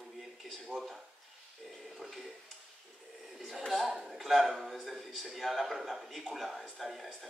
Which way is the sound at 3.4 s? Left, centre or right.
Centre.